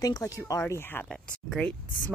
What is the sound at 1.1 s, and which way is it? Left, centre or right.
Speech, centre.